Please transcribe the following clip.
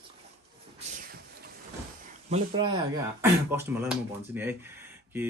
मैले प्रायः क्या कस्टमरलाई म भन्छु नि है कि।